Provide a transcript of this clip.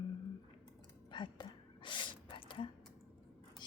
바다, 바다.